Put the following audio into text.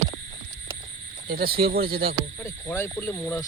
এটা শুয়ে পড়েছে দেখো। আরে কড়াই পড়লে মোড়া।